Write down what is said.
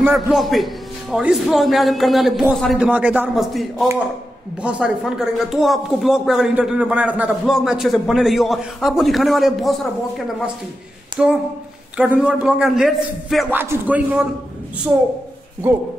हमारे ब्लॉग पे। और इस ब्लॉग में आज हम करने वाले बहुत सारी धमाकेदार मस्ती और बहुत सारे फन करेंगे। तो आपको ब्लॉग पे अगर इंटरटेनमेंट बनाए रखना है तो ब्लॉग में अच्छे से बने रहिए और आपको दिखाने वाले हैं बहुत सारा ब्लॉग के अंदर मस्ती। तो continue our blog and let's watch is going on, so go.